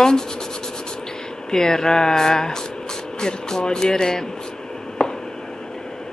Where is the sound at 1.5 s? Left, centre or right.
Centre.